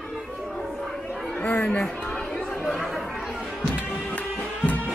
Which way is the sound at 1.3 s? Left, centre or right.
Left.